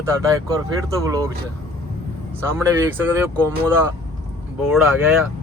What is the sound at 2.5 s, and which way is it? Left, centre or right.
Speech, centre.